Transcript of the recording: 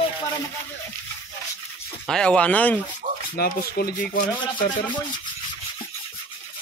Ay, awanan. Napos ko legit ko ang starter mo.